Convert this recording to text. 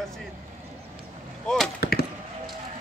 10.